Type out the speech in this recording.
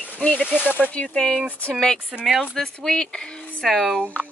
Need to pick up a few things to make some meals this week. So